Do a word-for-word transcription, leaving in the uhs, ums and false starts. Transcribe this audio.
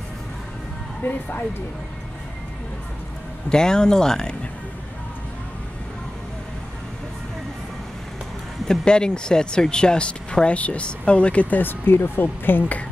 But if I do, Down the line. The bedding sets are just precious. Oh, look at this beautiful pink.